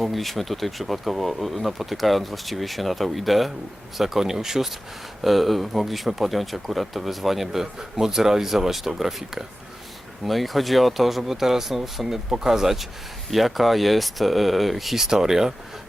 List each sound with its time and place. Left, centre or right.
0.0 s speech: centre